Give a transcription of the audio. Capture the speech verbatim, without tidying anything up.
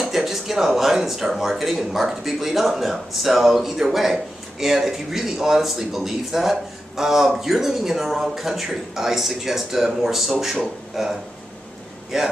That, just get online and start marketing and market to people you don't know. So either way. And if you really honestly believe that, um, you're living in the wrong country. I suggest a more social, uh, yeah.